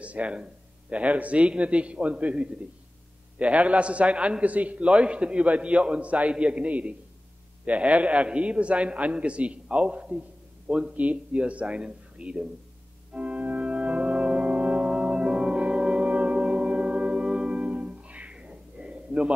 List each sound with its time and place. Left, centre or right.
0.0 s a man's voice: right
13.1 s organ: right